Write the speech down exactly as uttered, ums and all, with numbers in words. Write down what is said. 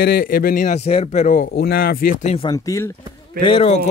Es venir a hacer, pero una fiesta infantil, pero, pero con